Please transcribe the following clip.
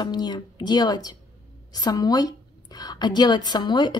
Мне делать самой, а делать самой.